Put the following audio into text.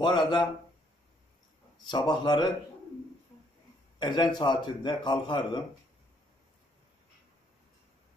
Bu arada sabahları ezan saatinde kalkardım.